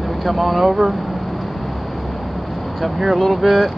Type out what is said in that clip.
Then we come on over, come here a little bit.